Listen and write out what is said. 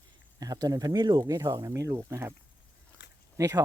นะครับตัวนั้นเพิ่นมีลูกในท้องนะมีลูกนะครับ ในท้อง